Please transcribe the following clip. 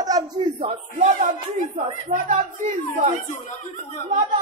Of Jesus, Blood of Jesus, Blood of Jesus, Blood.